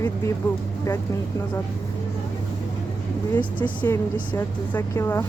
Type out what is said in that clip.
Відбій був 5 минут назад. 270 за кілограм.